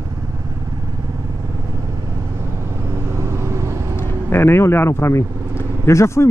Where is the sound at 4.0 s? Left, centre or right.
Left.